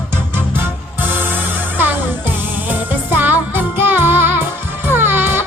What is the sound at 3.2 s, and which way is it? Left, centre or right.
Music, right.